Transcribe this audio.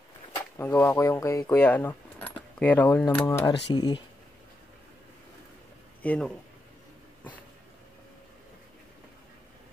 Magawa ko yung kay Kuya ano, Kuya Raul na mga RCE. Yan o.